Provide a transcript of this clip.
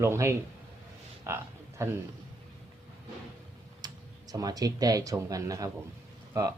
ลงให้ ท่าน สมาชิกได้ชมกันนะครับผมก็